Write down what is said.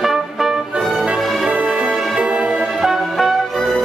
(no speech)